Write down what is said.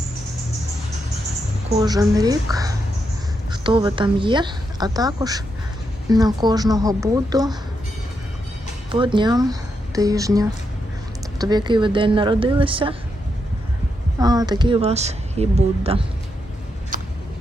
Кожен рік, хто ви там є, а також на кожного Будду по дням тижня. Тобто, в який ви день народилися, а такий у вас і Будда.